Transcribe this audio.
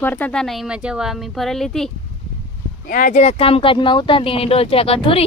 ભરતા હતા ને એમાં જવા અમે ભરી લીધી. આ જરા કામકાજમાં ઉતા તેની ડોલ જરાક અધૂરી.